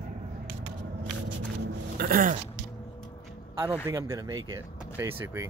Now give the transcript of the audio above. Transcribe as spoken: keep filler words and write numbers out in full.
I don't think I'm gonna make it, basically.